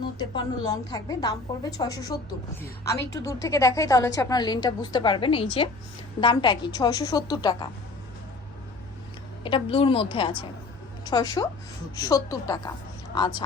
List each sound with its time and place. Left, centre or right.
0.2 s a woman's voice: centre
3.2 s a woman's voice: centre
9.4 s a woman's voice: centre